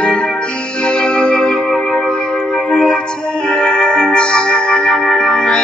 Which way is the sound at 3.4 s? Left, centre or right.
Left.